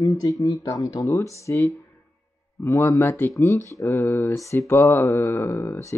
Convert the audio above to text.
Une technique parmi tant d'autres, c'est moi ma technique, c'est pas